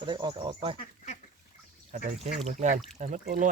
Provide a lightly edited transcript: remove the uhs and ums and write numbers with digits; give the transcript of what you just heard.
ตัวใดออกก็ออกไป ถ้าได้เท่เบิ่งงาน ให้มันตัวน้อย